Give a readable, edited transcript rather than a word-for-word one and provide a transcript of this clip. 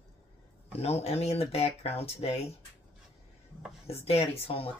No Emmy in the background today. His daddy's home with